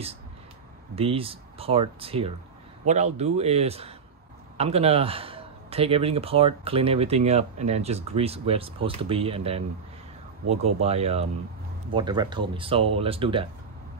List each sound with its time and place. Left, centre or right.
0.9 s a man's voice: centre